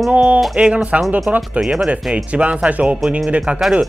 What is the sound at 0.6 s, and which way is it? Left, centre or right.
Speech, centre.